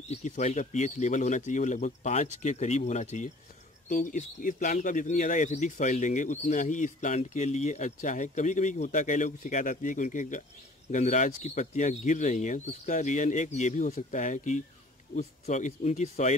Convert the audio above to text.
इसकी सॉइल का pH level होना चाहिए वो लगभग 5 के करीब होना चाहिए। तो इस प्लांट को आप जितनी ज़्यादा एसिडिक सॉइल देंगे उतना ही इस प्लांट के लिए अच्छा है। कभी कभी होता है, कई लोगों की शिकायत आती है कि उनके गंधराज की पत्तियां गिर रही हैं, तो उसका रीज़न एक ये भी हो सकता है कि उनकी सॉइल।